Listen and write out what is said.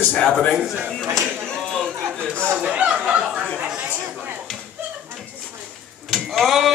Is happening. Oh, goodness. Oh.